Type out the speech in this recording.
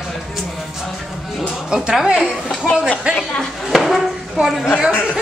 Otra vez, joder. Por Dios.